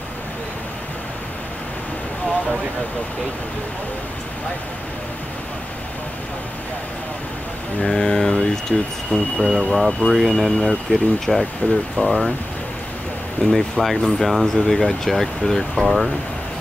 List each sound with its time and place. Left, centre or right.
7.8 s speech: centre
13.5 s speech: centre
15.8 s speech: centre